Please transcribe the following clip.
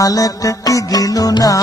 මලට ඉගිලුණා.